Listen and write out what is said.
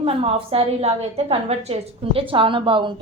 మనం హాఫ్ శారీ లాగా అయితే కన్వర్ట్ చేసుకుంటే చాలా బాగుంటుంది.